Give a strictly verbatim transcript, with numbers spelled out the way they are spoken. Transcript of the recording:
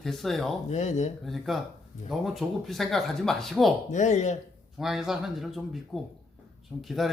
됐어요. 네, 네. 그러니까 너무 조급히 생각하지 마시고 네, 예. 중앙에서 하는 일을 좀 믿고 좀 기다려.